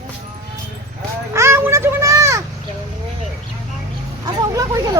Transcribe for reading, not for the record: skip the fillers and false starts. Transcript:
উনা যাবো না। আচ্ছা, ওগুলা কই গেল?